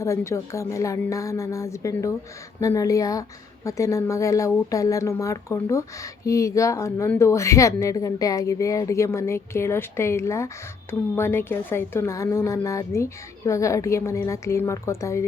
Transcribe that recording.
ರಂಜು ಅಕ್ಕ, ಆಮೇಲೆ ಅಣ್ಣ, ನನ್ನ ಹಸ್ಬೆಂಡು, ನನ್ನ ಅಳಿಯ ಮತ್ತು ನನ್ನ ಮಗ ಎಲ್ಲ ಊಟ ಎಲ್ಲನೂ ಮಾಡಿಕೊಂಡು ಈಗ 11:30 12 ಗಂಟೆ ಆಗಿದೆ. ಅಡುಗೆ ಮನೆ ಕೇಳೋಷ್ಟೇ ಇಲ್ಲ, ತುಂಬಾ ಕೆಲಸ ಇತ್ತು. ನಾನು ನನ್ನ ನಾದಿನಿ ಇವಾಗ ಅಡುಗೆ ಮನೇನ ಕ್ಲೀನ್ ಮಾಡ್ಕೋತಾ ಇದ್ದೀವಿ.